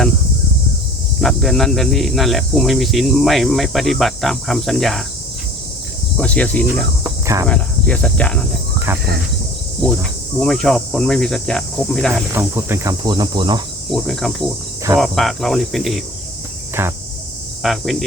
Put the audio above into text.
นัดเดือนนั้นเดือนนี้นั่นแหละผู้ไม่มีศีลไม่ปฏิบัติตามคำสัญญา ก็เสียศีลแล้ว ครับ ใช่ไหมล่ะเสียสัจจะนั่นแหละ ครับผม บูไม่ชอบคนไม่มีสัจจะคบไม่ได้เลย ต้องพูดเป็นคำพูดนะปู่เนาะ พูดเป็นคำพูด ครับ เพราะว่าปากเรานี่เป็นเอก ครับ ปากเป็น